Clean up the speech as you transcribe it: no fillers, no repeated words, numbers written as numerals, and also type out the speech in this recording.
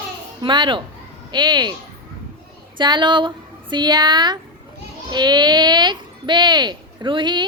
મારો એક. ચાલો સિયા, એક, બે. રૂહી.